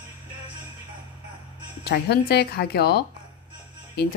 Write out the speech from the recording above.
자, 현재 가격.